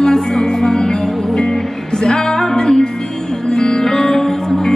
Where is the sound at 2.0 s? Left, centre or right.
Centre.